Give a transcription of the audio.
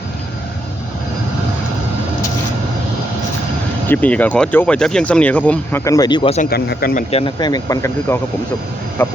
คลิปนี้ก็ขอจบไว้แต่เพียงส่ำนี้ครับผม ฮักกันไว้ดีกว่าซังกัน ฮักกันมั่นแก่น ฮักแพงแบ่งปันกันคือเก่าครับผม ครับ